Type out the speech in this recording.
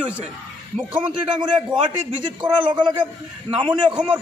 হৈছে। মুখ্যমন্ত্ৰী ডাঙৰীয়াই গুৱাহাটীত ভিজিট কৰাৰ লগে লগে নামনি অসমৰ।